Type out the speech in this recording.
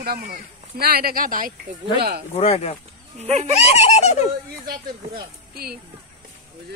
মনে হয়। না, এটা গাদাই। ঘোড়া এটা। কি?